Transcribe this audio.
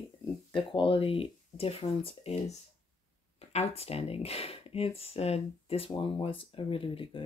The quality difference is outstanding. It's this one was really, really good.